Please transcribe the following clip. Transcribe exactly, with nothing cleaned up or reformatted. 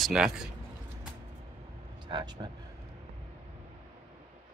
Neck attachment.